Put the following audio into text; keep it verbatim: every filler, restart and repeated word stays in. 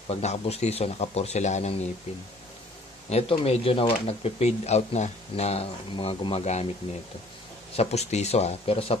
Pag nakapustiso, nakaporselana ang ngipin. Ito medyo na, nagpe-fade out na na mga gumagamit nito. Sa pustiso ha, pero sa